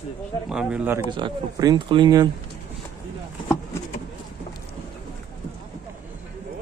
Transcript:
Mana bu yerlargacha akvaprint qilingan.